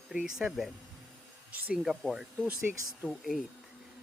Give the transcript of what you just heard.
37, Singapore 2628.